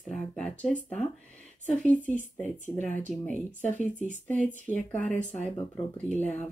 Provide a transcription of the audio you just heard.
Extrag pe acesta. Să fiți isteți, dragii mei, să fiți isteți, fiecare să aibă propriile.